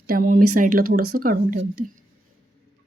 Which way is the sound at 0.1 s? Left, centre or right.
Right.